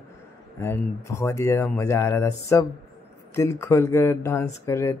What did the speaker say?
And बहुत ही ज़्यादा मज़ा आ रहा था, सब दिल खोल कर डांस कर रहे।